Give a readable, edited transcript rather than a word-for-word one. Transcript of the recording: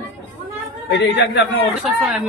এটা কি আপনার সবসময় আমি।